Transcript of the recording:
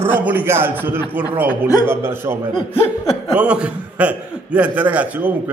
Corropoli Calcio del Corropoli, vabbè, lasciamo perdere. Comunque, niente ragazzi, comunque.